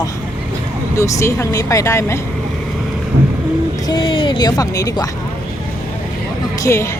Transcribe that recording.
ดูซิทางนี้ไปได้ไหม โอเค เลี้ยวฝั่งนี้ดีกว่า โอเค